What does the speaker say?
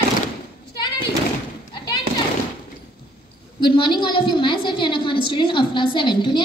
Stand ready. Attention. Good morning all of you. Myself Yana Khan, student of class 7. Today